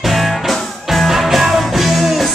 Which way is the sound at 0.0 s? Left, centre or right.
Centre.